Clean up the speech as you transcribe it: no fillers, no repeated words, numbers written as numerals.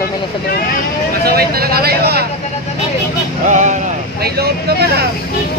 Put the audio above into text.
Nila sa loob. Masaway talaga kayo ah. May loob naman ah.